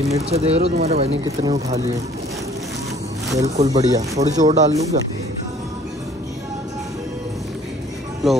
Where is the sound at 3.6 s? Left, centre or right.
Centre.